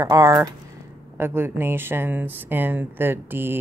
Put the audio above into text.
There are agglutinations in the D